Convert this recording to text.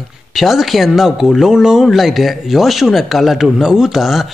ဘုရားသခင်နောက်ကိုလုံးလုံးလိုက်တဲ့ယောရှုနဲ့ကာလက်တို့နှစ်ဦးသာ။